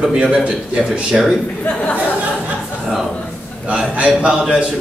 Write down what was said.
Put me up after Sherry? I apologize for